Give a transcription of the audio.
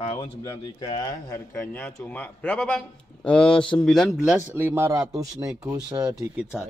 Tahun 93, harganya cuma berapa, Bang? 19.500 nego sedikit saja.